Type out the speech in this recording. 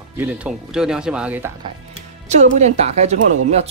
有点痛苦。这个地方先把它给打开。这个部件打开之后呢，我们要。